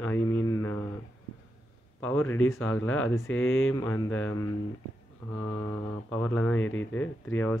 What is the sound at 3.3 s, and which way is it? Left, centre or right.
Speech, left.